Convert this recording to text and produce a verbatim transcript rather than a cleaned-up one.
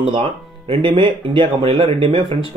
ஒன்று தான். ரெண்டுமே இந்தியா கம்பெனியில், ரெண்டுமே ஃப்ரெஞ்ச்.